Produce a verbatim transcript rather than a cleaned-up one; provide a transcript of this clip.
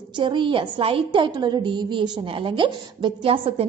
ചെറിയ സ്ലൈറ്റ് ആയിട്ടുള്ള ഒരു ഡീവിയേഷന് അല്ലെങ്കിൽ വ്യത്യാസത്തിന്.